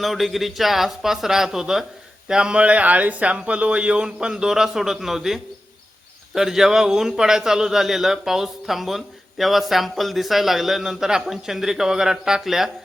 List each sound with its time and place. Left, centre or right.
0.0 s a man's voice: centre